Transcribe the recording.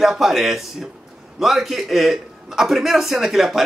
Aparece, na hora que... A primeira cena que ele aparece,